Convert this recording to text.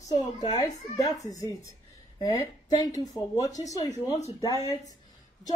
So guys, that is it. Thank you for watching. So if you want to diet,